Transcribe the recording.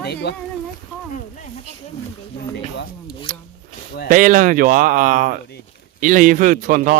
Peb leeg yuav ib leeg ib hwj txhua nrho.